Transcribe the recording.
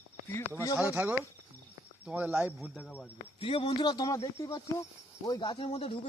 তোমরা সাথে থাকো, তোমাদের লাইভ ভূত দেখাবো আজকে। প্রিয় বন্ধুরা, তোমরা দেখতেই পাচ্ছ ওই গাছের মধ্যে ঢুকে।